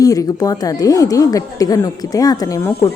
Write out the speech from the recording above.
ఇరిగిపోతుంది. ఇది గట్టిగా నొక్కితే అతనేమో.